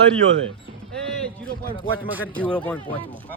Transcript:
રહ્યો છે. એ 0.5 માં કર, 0.5 માં.